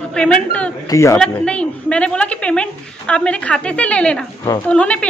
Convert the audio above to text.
Payment किया आपने? नहीं, मैंने बोला कि पेमेंट आप मेरे खाते से ले लेना। हाँ। तो उन्होंने।